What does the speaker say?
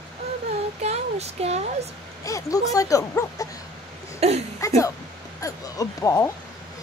Oh my gosh, guys. It looks like a rope. That's a ball.